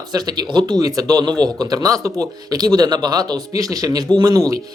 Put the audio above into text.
Все ж таки готується до нового контрнаступу, який буде набагато успішнішим, ніж був минулий.